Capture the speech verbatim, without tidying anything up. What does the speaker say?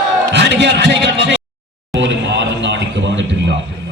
And here taken പോലും ആറങ്ങാടിക്ക് വന്നിട്ടില്ല.